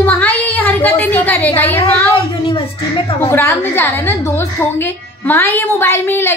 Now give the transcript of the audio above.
वहाँ ये हरकतें नहीं करेगा, ये वहाँ यूनिवर्सिटी में प्रोग्राम में जा रहा है ना, दोस्त होंगे वहाँ, ये मोबाइल में ही।